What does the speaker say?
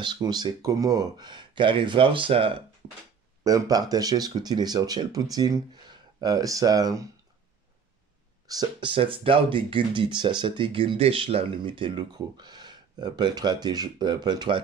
Ascunse, comor, care vreau să împărtășesc cu tine sau cel puțin să-ți dau de gândit, să te gândești la anumite lucruri pentru a